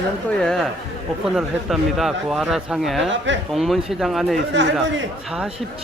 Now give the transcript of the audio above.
년도에 오픈을 했답니다. 구하라상회 동문시장 안에 있습니다.